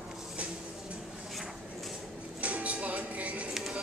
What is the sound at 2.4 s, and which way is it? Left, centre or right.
Music, right.